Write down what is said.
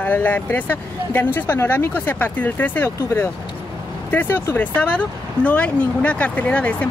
La empresa de anuncios panorámicos y a partir del 13 de octubre, 13 de octubre, sábado, no hay ninguna cartelera de esa.